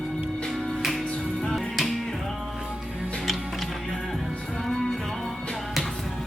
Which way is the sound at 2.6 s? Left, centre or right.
Right.